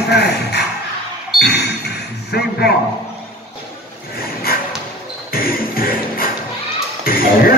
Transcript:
Same ball.